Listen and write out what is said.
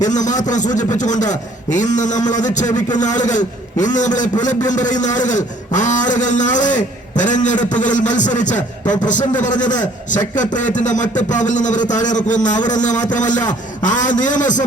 എന്ന് മാത്രം സൂചിപ്പിച്ചുകൊണ്ട്, ഇന്ന് നമ്മൾ അധിക്ഷേപിക്കുന്ന ആളുകൾ, ഇന്ന് നമ്മളെ പുലഭ്യം പറയുന്ന ആളുകൾ, ആ ആളുകൾ നാളെ തെരഞ്ഞെടുപ്പുകളിൽ മത്സരിച്ച്, ഇപ്പൊ പ്രസിഡന്റ് പറഞ്ഞത് സെക്രട്ടേറിയറ്റിന്റെ മട്ടുപ്പാവിൽ നിന്ന് അവരെ താഴെ ഇറക്കുമെന്ന്, അവിടെ നിന്ന് മാത്രമല്ല, ആ നിയമസഭ.